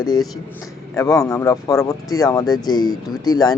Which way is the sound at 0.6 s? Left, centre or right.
Centre.